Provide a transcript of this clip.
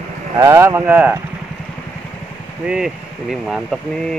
Ah, mangga. Wih, ini mantap nih.